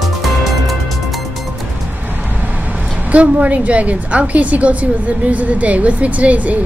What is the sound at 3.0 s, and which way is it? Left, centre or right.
A woman's voice, right.